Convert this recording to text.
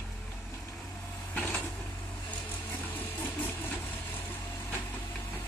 (no speech)